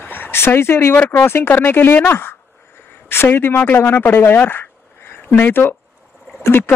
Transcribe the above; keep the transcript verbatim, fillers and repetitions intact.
सही से river crossing करने के लिए ना सही दिमाग लगाना पड़ेगा यार, नहीं तो दिक्कत।